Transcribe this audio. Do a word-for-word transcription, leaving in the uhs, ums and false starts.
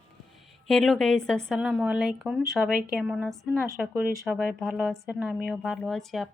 Hello guys, আসসালামু আলাইকুম। সবাই কেমন আছেন? আশা করি সবাই ভালো আছেন। আমিও ভালো আছি।